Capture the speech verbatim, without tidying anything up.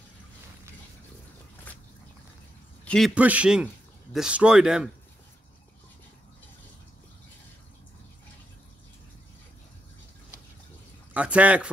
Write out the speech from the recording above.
Keep pushing. Destroy them. Attack.